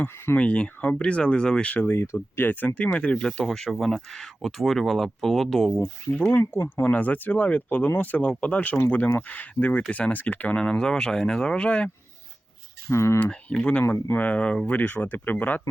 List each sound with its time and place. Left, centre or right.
0.3 s speech: centre
6.8 s speech: left
12.9 s speech: left
13.5 s speech: centre
13.8 s speech: left